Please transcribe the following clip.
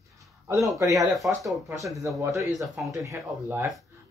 ꯑꯗꯨꯅ ꯀꯔꯤ ꯍꯥꯏꯔꯦ? First sentence, water is the fountainhead of life.